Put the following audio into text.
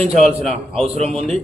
అవసరం ఉంది.